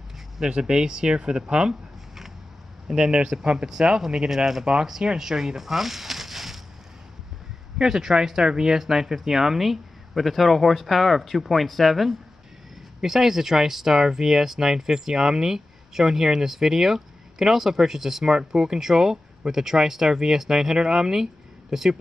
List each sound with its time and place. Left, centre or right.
0.4 s speech: right
2.9 s speech: centre
5.6 s a sound: centre
7.8 s speech: centre